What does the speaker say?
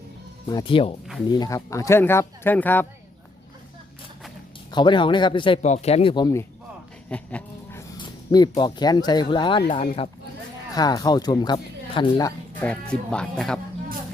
มาเที่ยวอันนี้นะครับเชิญครับ เชิญครับ เขาไปในห้องนะครับไปใส่ปลอกแขนคือผมนี่ มีปลอกแขนใส่ผู้ล้านล้านครับ ค่าเข้าชมครับท่านละ 80 บาทนะครับ